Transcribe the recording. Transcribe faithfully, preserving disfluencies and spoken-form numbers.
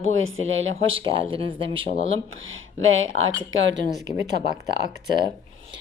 Bu vesileyle hoş geldiniz demiş olalım. Ve artık gördüğünüz gibi tabakta aktı.